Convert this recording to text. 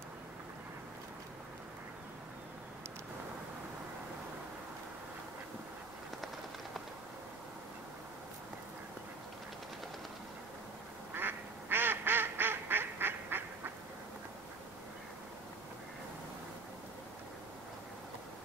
(no speech)